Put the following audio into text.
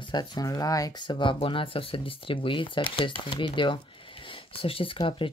Lăsați un like, să vă abonați sau să distribuiți acest video. Să știți că apreciez.